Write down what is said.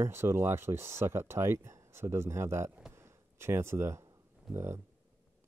So it'll actually suck up tight, so it doesn't have that chance of the